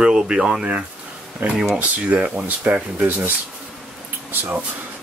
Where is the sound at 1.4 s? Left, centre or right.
Right.